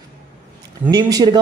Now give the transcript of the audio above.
Nimshirgaon.